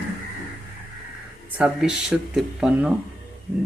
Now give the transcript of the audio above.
2653।